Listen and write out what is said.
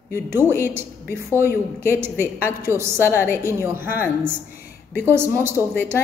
You do it before you get the actual salary in your hands, because most of the time.